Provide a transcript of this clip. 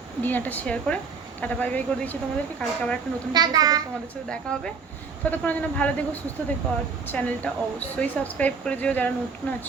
ডিনারটা শেয়ার করে tata bye bye করে দিচ্ছি তোমাদেরকে। কালকে আবার একটা নতুন ভিডিওর সাথে তোমাদের সাথে দেখা হবে। ততক্ষণের জন্য ভালো থেকো, সুস্থ থেকো, আর চ্যানেলটা অবশ্যই সাবস্ক্রাইব করে যেও যারা নতুন আছো।